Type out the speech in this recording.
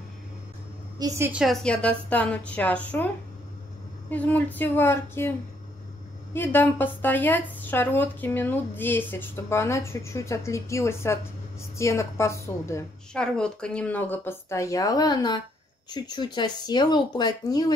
И сейчас я достану чашу из мультиварки и дам постоять шарлотке минут 10, чтобы она чуть-чуть отлепилась от стенок посуды. Шарлотка немного постояла, она чуть-чуть осела, уплотнилась.